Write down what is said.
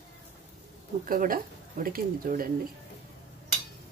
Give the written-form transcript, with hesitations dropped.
ముక్క కూడా ఉడికింది చూడండి.